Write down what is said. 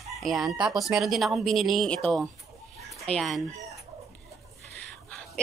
Ayan. Tapos, meron din akong biniling ito. Ayan.